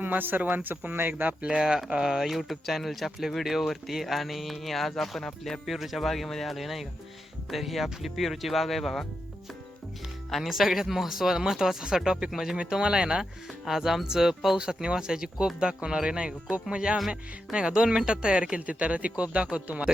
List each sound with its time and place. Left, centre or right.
0.0 s a man's voice: right
1.3 s speech: right
1.5 s speech: centre
2.2 s speech: centre
5.6 s speech: centre
6.1 s speech: centre
10.5 s speech: centre
12.5 s speech: right
17.7 s speech: centre; by 19.9 s right